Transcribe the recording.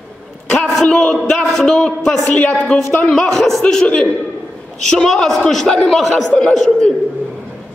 کفن و دفن و تسلیت گفتن ما خسته شدیم، شما از کشتن ما خسته نشدیم.